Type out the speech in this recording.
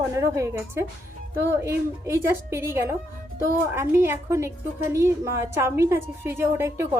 15 হয়ে গেছে। তো এই জাস্ট পেরিয়ে গেল। তো আমি এখন একটুখানি চাউমিন আছে ফ্রিজে, ওটা একটু।